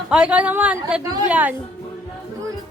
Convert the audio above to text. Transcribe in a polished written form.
O, ikaw naman, Te Vivian.